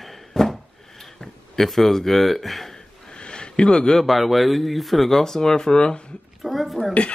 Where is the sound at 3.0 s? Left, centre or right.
Left.